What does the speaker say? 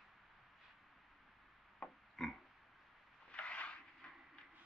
うん。